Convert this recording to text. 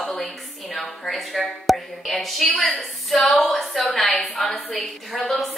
The links, you know, her Instagram right here. And she was so, so nice. Honestly, her little